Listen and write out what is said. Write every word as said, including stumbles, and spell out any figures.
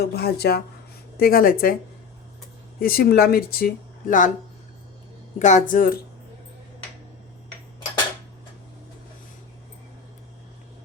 भाज्या ते घालायचं आहे. हे शिमला मिरची लाल, गाजर.